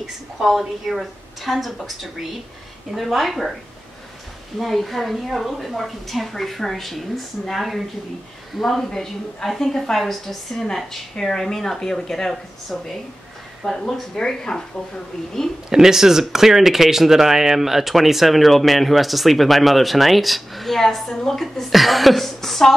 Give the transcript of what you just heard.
And quality here with tons of books to read in their library. Now you come in here, a little bit more contemporary furnishings. Now you're into the lovely bedroom. I think if I was to sit in that chair, I may not be able to get out because it's so big, but it looks very comfortable for reading. And this is a clear indication that I am a 27-year-old man who has to sleep with my mother tonight. Yes, and look at this lovely solid.